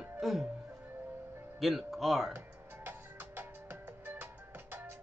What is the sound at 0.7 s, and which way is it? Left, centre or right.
Music, right.